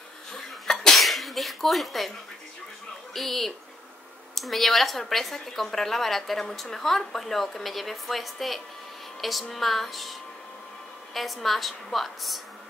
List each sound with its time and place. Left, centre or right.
0.3 s sneeze: centre
3.1 s a woman's voice: centre
11.1 s a woman's voice: centre